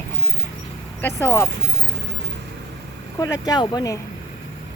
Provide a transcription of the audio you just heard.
กระสอบ คนละเจ้าบ่เนี่ย